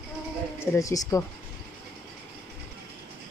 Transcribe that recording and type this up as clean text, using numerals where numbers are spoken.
चलो इसको।